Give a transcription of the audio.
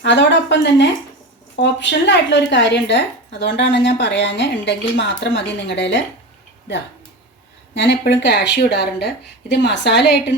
അതോടൊപ്പം തന്നെ ഓപ്ഷണലായിട്ടുള്ളൊരു കാര്യമുണ്ട്, അതുകൊണ്ടാണ് ഞാൻ പറയാഞ്ഞ്, ഉണ്ടെങ്കിൽ മാത്രം മതി നിങ്ങളുടെ. ഇതാ ഞാൻ എപ്പോഴും കാഷ്യൂ ഇടാറുണ്ട്. ഇത് മസാലയായിട്ട്.